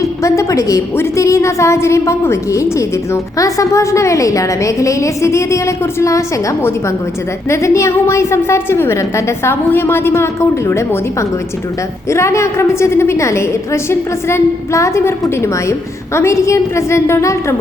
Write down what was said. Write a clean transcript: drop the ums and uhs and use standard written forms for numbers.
ബന്ധപ്പെടുകയും ഉരുത്തിരിയുന്ന സാഹചര്യം പങ്കുവെക്കുകയും ചെയ്തിരുന്നു. ആ സംഭാഷണ വേളയിലാണ് മേഖലയിലെ സ്ഥിതിഗതികളെക്കുറിച്ചുള്ള ആശങ്ക മോദി പങ്കുവച്ചത്. നെതന്യാഹുവുമായി സംസാരിച്ച വിവരം തന്റെ സാമൂഹ്യ മാധ്യമ അക്കൗണ്ടിലൂടെ മോദി പങ്കുവച്ചിട്ടുണ്ട്. ഇറാനെ ആക്രമിച്ചതിനു പിന്നാലെ Russian president Vladimir പുടിനുമായും American president Donald.